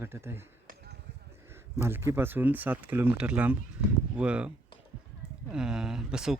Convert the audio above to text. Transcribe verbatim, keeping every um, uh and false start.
भेटत आहे. भालकीपासून सात किलोमीटर लांब व बसव.